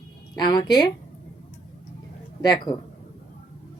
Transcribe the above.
আমাকে দেখো।